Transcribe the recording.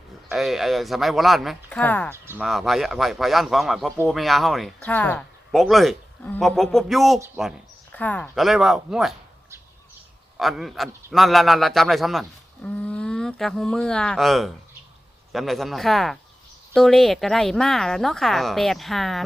ไอ้สมัยโบราณไหม ค่ะ มาพยานของพ่อปู่แม่ย่าเฮานี่ ค่ะ ปกเลย พอปกปุ๊บอยู่ว่านี่ ค่ะ ก็เลยว่าห้วยอันนั่นละนั่นละจำได้ซ้ำนั่น อืมกะหูเมือ เออจำได้ซ้ำนั่น ค่ะ ตัวเลขก็ได้มาแล้วเนาะค่ะ เออ 85